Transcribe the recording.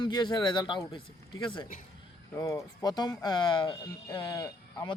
গিয়ে সে result out হয়েছে, ঠিক আছে। তো প্রথম আমাদের।